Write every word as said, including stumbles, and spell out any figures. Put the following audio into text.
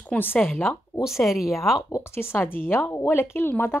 تكون سهلة وسريعة واقتصادية، ولكن المذاق.